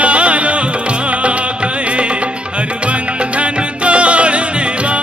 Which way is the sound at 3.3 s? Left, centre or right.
Right.